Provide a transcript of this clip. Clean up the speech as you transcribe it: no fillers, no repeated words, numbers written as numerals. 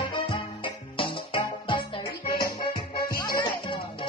Basta Reggae, DJ.